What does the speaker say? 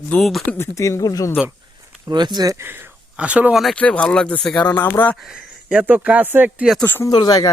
2-3 গুণ সুন্দর রয়েছে। আসলে অনেকটাই ভালো লাগতেছে, কারণ আমরা এত কাছে একটি এত সুন্দর জায়গা।